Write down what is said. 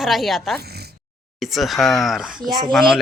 आहे आता. हार कसं बनवलं.